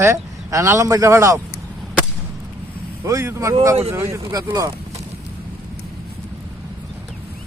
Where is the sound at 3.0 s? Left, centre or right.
Right.